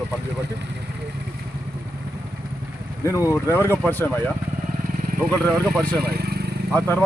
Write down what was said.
పని చేయబట్టి నేను డ్రైవర్గా పరిచయం అయ్యా, లోకల్ డ్రైవర్గా పరిచయం అయ్యా. ఆ తర్వాత.